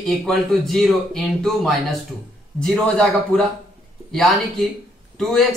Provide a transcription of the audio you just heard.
Equal to 0 into -2, 0 हो जाएगा पूरा, यानी कि 2x।